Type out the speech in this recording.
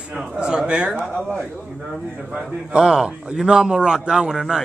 This is our bear. Oh, you know I'm gonna rock that one tonight.